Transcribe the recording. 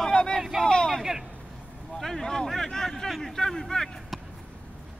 Get it, get it, get it, get it. Jamie, back, back, Jamie, Jamie, back.